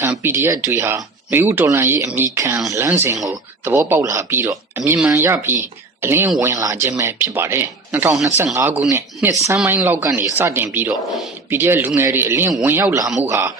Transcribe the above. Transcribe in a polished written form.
ခံ PDF တွေဟာနွေဦးတော်လှန်ရေးအမည်ခံလမ်းစဉ်ကိုသဘောပေါက်လာပြီးတော့အမြင်မှန်ရပြီးအလင်းဝင်လာခြင်းပဲဖြစ်ပါတယ်။2025ခုနှစ်နှစ်ဆန်းပိုင်းလောက်ကနေစတင်ပြီးတော့ PDF လူငယ်တွေအလင်းဝင်ရောက်လာမှုဟာ။